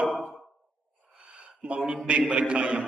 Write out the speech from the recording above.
Membimbing mereka yang